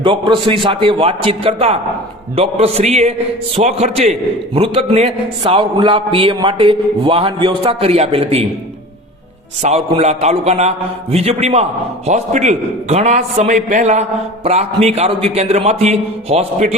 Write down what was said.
Doctor Shri સાથે વાતચીત કરતા ડોક્ટર શ્રીએ સ્વખર્ચે મૃતકને સાવરકુંડલા પીએમ માટે વાહન વ્યવસ્થા કરી આપેલ હતી. સાવરકુંડલા તાલુકાના વીજપડીમાં હોસ્પિટલ ઘણા સમય પહેલા પ્રાથમિક આરોગ્ય કેન્દ્રમાંથી હોસ્પિટલ.